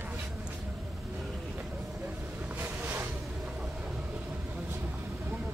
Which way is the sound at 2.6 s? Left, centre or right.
Right.